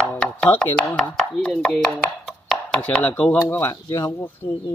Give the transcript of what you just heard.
Một thớt vậy luôn hả? Dưới trên kia nữa. Thật sự là cu không các bạn, chứ không có.